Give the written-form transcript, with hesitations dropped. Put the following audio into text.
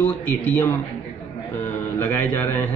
ATM लगाए जा रहे हैं।